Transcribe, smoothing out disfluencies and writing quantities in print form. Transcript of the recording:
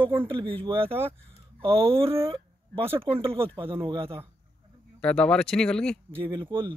2 quintal बीज बोया था और 62 क्विंटल का उत्पादन हो गया था। पैदावार अच्छी निकल गई? जी बिल्कुल।